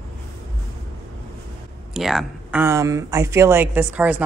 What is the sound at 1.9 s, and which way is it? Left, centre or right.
Speech, centre.